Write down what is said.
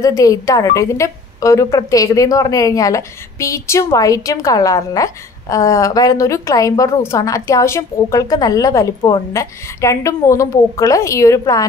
ഇത് ഇതാണ് കേട്ടോ. ഇതിന്റെ ഒരു പ്രത്യേകത എന്ന് പറഞ്ഞു കഴിഞ്ഞാൽ പീച്ചും വൈറ്റും കളറിൽ വരുന്നൊരു ക്ലൈംബർ റോസാണ്. അത്യാവശ്യം പൂക്കൾക്ക് നല്ല വലിപ്പമുണ്ട്. രണ്ടും മൂന്നും പൂക്കൾ ഈ ഒരു പ്ലാന്റ്.